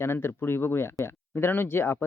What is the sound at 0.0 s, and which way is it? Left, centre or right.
Crowing, left.